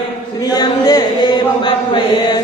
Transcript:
श्रियं देवीमुपह्वये।